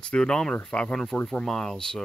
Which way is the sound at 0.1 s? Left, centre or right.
Centre.